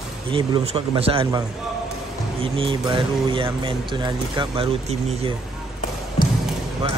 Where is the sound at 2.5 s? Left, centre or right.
Centre.